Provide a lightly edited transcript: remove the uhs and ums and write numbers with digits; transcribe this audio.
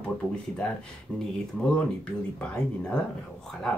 Por publicitar ni Gizmodo, ni PewDiePie, ni nada. Ojalá.